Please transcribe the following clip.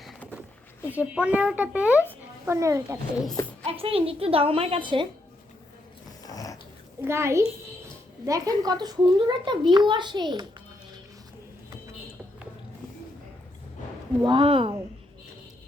এই যে 15টা page, 15টা page. এক সেকেন্ড, একটু দাও আমার কাছে। গাইস, দেখেন কত সুন্দর একটা ভিউ আসে। ওয়াও।